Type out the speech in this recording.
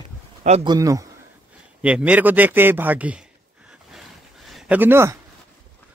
अब गुन्नू ये मेरे को देखते ही भागी। गुन्नू।